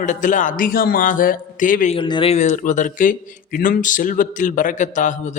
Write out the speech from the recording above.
இடத்துல அதிகமாக தேவைகள் நிறைவேறுவதற்கு, இன்னும் செல்வத்தில் பரக்கத்தாகுவதற்கு.